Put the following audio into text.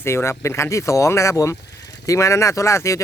เซลล์นะครับเป็นคันที่2นะครับผมทีมงานอำนาจโซล่าเซลล์